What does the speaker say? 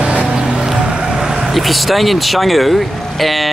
If you're staying in Canggu